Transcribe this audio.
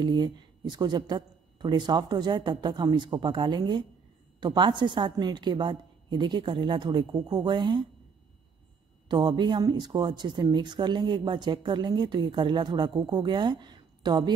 लिए इसको जब तक थोड़े सॉफ्ट हो जाए तब तक हम इसको पका लेंगे। तो 5 से 7 मिनट के बाद ये देखिए करेला थोड़े कुक हो गए हैं। तो अभी हम इसको अच्छे से मिक्स कर लेंगे, एक बार चेक कर लेंगे। तो ये करेला थोड़ा कुक हो गया है। तो अभी